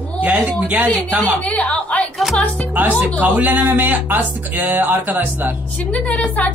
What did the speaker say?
Geldik mi? Geldik, tamam. Nereye? Ay, kapı açtık mı? Açtık. Kabullenememeyi açtık arkadaşlar. Şimdi neresi?